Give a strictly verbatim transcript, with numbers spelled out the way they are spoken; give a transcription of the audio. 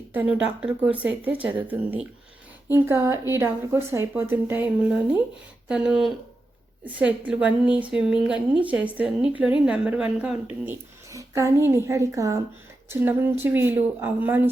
తను doctor course అయితే చదువుతుంది. ఇంకా ఈ డాక్టర్ కోర్స్ అయిపోతున్న టైంలోని తను సెట్లు అన్నీ, స్విమ్మింగ్ అన్నీ చేస్తూ అన్నిట్లోని నెంబర్ వన్గా ఉంటుంది. కానీ నిహారిక చిన్నప్పటి నుంచి వీళ్ళు అవమాని.